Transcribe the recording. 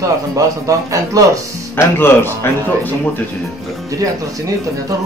Kita akan bahas tentang antlers. Antlers, itu semut ya cuy? Enggak. Jadi antlers ini ternyata.